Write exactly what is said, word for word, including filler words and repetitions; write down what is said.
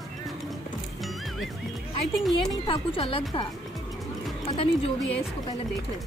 I think ये नहीं था, कुछ अलग था, पता नहीं जो भी है, इसको पहले देख लेते।